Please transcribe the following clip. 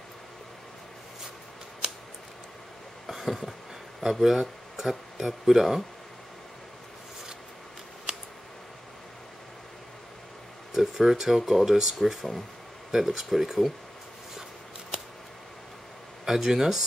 Abracadabra. The Fertile Goddess Griffin. That looks pretty cool. Arjunus.